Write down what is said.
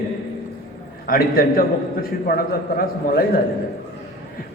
आणि त्यांच्या वक्तशीरपणाचा त्रास मलाही झालेला आहे.